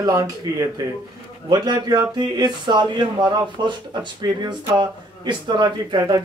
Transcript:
Launch किए थे। वजह क्या थी, इस साल ये हमारा फर्स्ट एक्सपीरियंस था इस तरह की।